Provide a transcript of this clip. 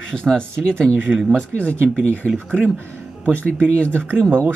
С 16 лет они жили в Москве, затем переехали в Крым. После переезда в Крым Волошин